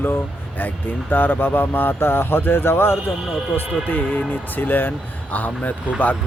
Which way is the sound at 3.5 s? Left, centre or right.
Left.